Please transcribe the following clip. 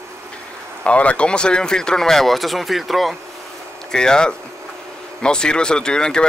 Ahora, ¿cómo se ve un filtro nuevo? Este es un filtro que ya no sirve, se lo tuvieron que haber